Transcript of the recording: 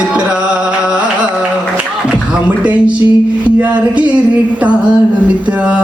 मित्रा, भामट्यांशी यारगिरी टाळ मित्रा.